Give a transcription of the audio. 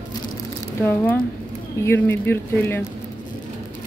Tava 21 TL.